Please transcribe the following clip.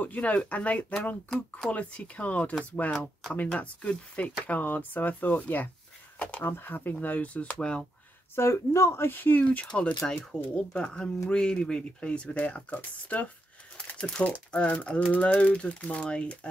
You know, and they're on good quality card as well. I mean, that's good thick card. So I thought, yeah, I'm having those as well. So not a huge holiday haul, but I'm really, really pleased with it. I've got stuff to put a load of my